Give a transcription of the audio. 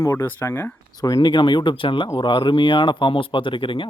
போட்டு வச்சிட்டாங்க. ஸோ இன்றைக்கி நம்ம யூடியூப் சேனலில் ஒரு அருமையான ஃபார்ம் ஹவுஸ் பார்த்துருக்கிறீங்க.